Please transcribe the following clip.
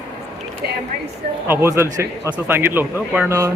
अबोजल शेख असं सांगितलं होतं, पण.